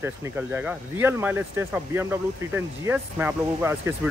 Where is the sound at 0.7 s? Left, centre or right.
Centre.